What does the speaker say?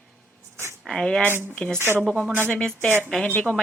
Ayan, kinisturbo ko muna si Mister. Kaya hindi ko.